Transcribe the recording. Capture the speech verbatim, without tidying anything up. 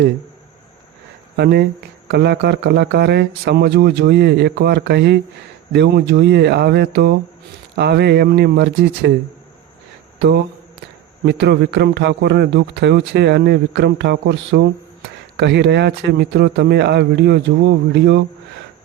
અને કલાકાર કલાકારે સમજવું જોઈએ, એકવાર કહી દેવું જોઈએ, આવે તો આવે, એમની મરજી છે. તો મિત્રો, વિક્રમ ઠાકોરને દુઃખ થયું છે અને વિક્રમ ઠાકોર શું કહી રહ્યા છે, મિત્રો, તમે આ વિડીયો જુઓ. વિડીયો.